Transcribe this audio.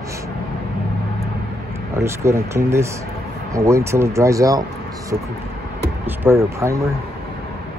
Alright, let's go ahead and clean this and wait until it dries out so we spray our primer.